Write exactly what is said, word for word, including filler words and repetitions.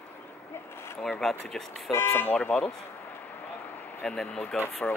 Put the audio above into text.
And we're about to just fill up some water bottles, and then we'll go for a